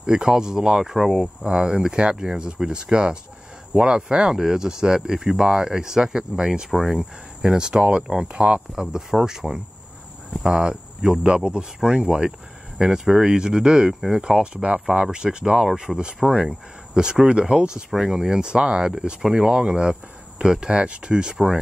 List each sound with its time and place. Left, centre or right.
0.0 s speech: centre
1.2 s speech: centre